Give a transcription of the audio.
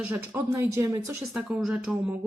Rzecz odnajdziemy, co się z taką rzeczą mogło.